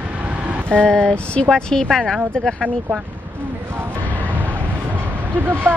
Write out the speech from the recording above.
西瓜切一半，然后这个哈密瓜。嗯，好。这个。